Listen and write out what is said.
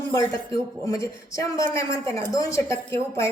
100% म्हणजे 100 नाही म्हणते ना, 200% उपाय.